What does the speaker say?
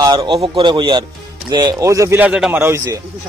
আর অপক্ষরে কইয়ার যে ও যে পিলার যেটা মারা হইছে,